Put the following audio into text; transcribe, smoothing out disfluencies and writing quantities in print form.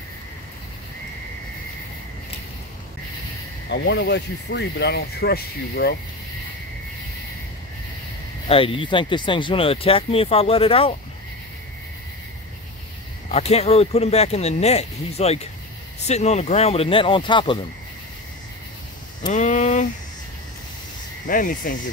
I want to let you free, but I don't trust you, bro. Hey, do you think this thing's going to attack me if I let it out? I can't really put him back in the net. He's like sitting on the ground with a net on top of him. Man, these things are